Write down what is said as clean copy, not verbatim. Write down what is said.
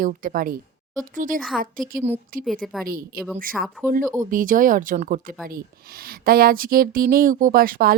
উঠতে পারি, শত্রুদের হাত থেকে মুক্তি পেতে পারি এবং সাফল্য ও বিজয় অর্জন করতে পারি। তাই আজকের দিনেই উপবাস পালন।